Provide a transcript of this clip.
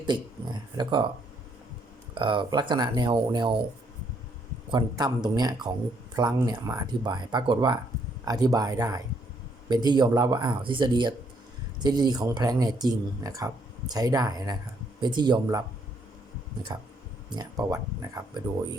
ติกนะแล้วก็ ลักษณะแนวควอนตัมตรงเนี้ยของพลังค์เนี่ยมาอธิบาย ปรากฏว่าอธิบายได้ เป็นที่ยอมรับว่าอ้าวทฤษฎีของแพลงค์เนี่ยจริงนะครับ ใช้ได้นะครับ เป็นที่ยอมรับ นะครับเนี่ยประวัตินะครับไปดูเอง